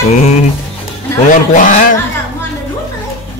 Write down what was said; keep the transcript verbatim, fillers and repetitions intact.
Ừ, ngon quá.